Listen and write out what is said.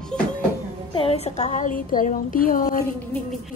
Rewel sekali tuh ada Bang Pior.